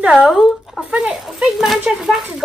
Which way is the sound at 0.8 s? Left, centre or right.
Centre.